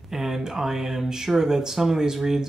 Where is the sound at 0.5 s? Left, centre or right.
Centre.